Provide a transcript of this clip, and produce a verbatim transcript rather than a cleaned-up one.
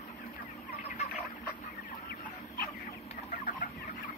(no speech)